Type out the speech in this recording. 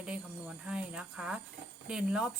ได้คำนวณให้นะคะ เด่นรอบ